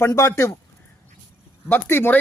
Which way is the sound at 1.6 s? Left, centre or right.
Left.